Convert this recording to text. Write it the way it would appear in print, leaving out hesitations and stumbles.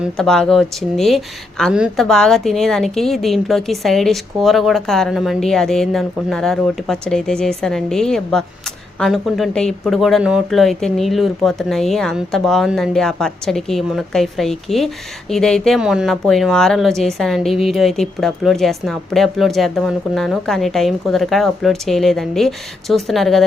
అంత బాగా వచ్చింది. అంత బాగా తినేదానికి దీంట్లోకి సైడ్ డిష్ కూర కూడా కారణం అండి. అదేందనుకుంటున్నారా? రోటి పచ్చడి అయితే చేశానండి. అబ్బా అనుకుంటుంటే ఇప్పుడు కూడా నోట్లో అయితే నీళ్ళు ఊరిపోతున్నాయి. అంత బాగుందండి ఆ పచ్చడికి, మునక్కాయ ఫ్రైకి. ఇదైతే మొన్న పోయిన వారంలో చేశానండి. వీడియో అయితే ఇప్పుడు అప్లోడ్ చేస్తున్నా. అప్పుడే అప్లోడ్ చేద్దాం అనుకున్నాను, కానీ టైం కుదరక అప్లోడ్ చేయలేదండి. చూస్తున్నారు కదా.